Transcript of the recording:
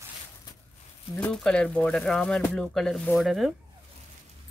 Blue colour border, Ramar blue colour border.